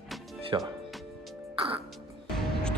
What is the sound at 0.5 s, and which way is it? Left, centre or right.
Speech, centre.